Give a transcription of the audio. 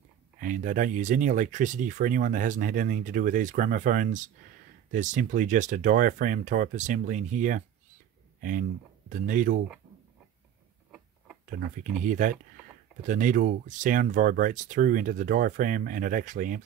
And they don't use any electricity. For anyone that hasn't had anything to do with these gramophones, there's simply just a diaphragm type assembly in here, and the needle, don't know if you can hear that, but the needle sound vibrates through into the diaphragm and it actually